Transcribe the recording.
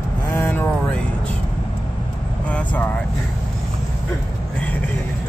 And road rage. Well, that's alright.